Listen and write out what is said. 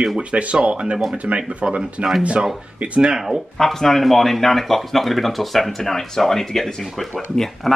Which they saw and they want me to make for them tonight. Yeah. So it's now 9:30 in the morning, 9 o'clock. It's not going to be done until 7 tonight, so I need to get this in quickly. Yeah, and